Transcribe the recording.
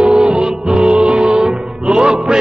Sopre.